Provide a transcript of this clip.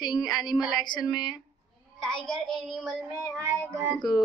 Thing animal action में? Tiger animal में आएगा।